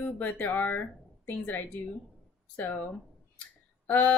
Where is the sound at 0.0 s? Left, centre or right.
Left.